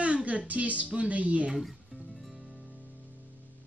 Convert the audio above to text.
半个 teaspoon 的盐。